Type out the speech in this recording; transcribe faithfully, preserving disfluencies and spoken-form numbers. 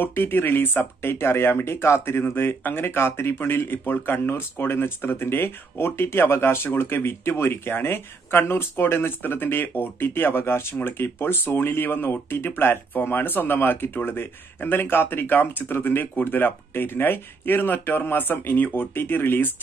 O T T release update അറിയാൻ വേണ്ടി കാത്തിരുന്നത്. അങ്ങനെ കാത്തിരിപ്പുണ്ടിൽ ഇപ്പോൾ കണ്ണൂർ സ്ക്വാഡ് എന്ന ചിത്രത്തിന്റെ O T T അവകാശങ്ങളൊക്കെ വിറ്റുപോയിരിക്കുകയാണ്. Kannur squad എന്ന ചിത്രത്തിന്റെ O T T അവകാശങ്ങളൊക്കെ ഇപ്പോൾ സോണി ലീവ് എന്ന O T T പ്ലാറ്റ്ഫോമാണ് സ്വന്തമാക്കിയിട്ടുള്ളത്. എന്തായാലും കാത്തിരിക്കാം ചിത്രത്തിന്റെ കൂടുതൽ അപ്ഡേറ്റിനായി. ഈ ഒരു ഒക്ടോബർ മാസം ഇനി O T T release.